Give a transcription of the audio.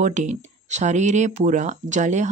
Protein ශරීරය පුරා ජලය.